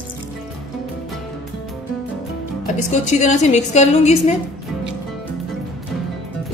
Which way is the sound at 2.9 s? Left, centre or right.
Left.